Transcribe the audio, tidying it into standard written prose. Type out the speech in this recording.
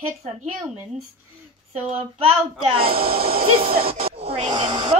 Hits on humans. So about that, this ring and.